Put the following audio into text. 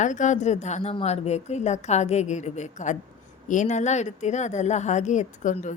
ಯಾರಿಗಾದ್ರೂ ದಾನ ಮಾಡಬೇಕು, ಇಲ್ಲ ಕಾಗೆಗೆ ಇಡಬೇಕು. ಅದು ಏನೆಲ್ಲ ಇಡ್ತೀರೋ ಅದೆಲ್ಲ ಹಾಗೆ ಎತ್ಕೊಂಡು.